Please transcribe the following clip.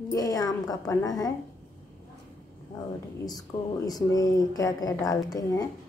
ये आम का पन्ना है और इसको इसमें क्या क्या डालते हैं।